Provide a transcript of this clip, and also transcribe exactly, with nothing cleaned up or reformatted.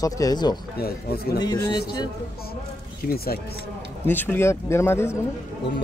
Sotganingiz yo'q. Yo'q, ozgina qo'shilsa. Ikki ming sakkiz. Necha pulga bermadingiz buni? O'n.